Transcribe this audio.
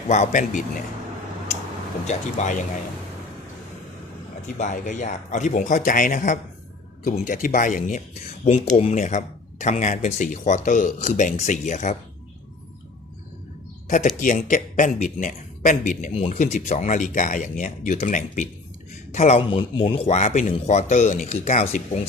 วาล์วแป้นบิดเนี่ย ผมจะอธิบายยังไง อธิบายก็ยาก เอาที่ผมเข้าใจนะครับ คือผมจะอธิบายอย่างนี้ วงกลมเนี่ยครับทำงานเป็น4 quarter คือแบ่ง4อะครับ ถ้าตะเกียงแป้นบิดเนี่ย แป้นบิดเนี่ยหมุนขึ้น 12 นาฬิกาอย่างเงี้ย อยู่ตำแหน่งปิด ถ้าเราหมุนหมุนขวาไป1 quarter เนี่ยคือ 90 อง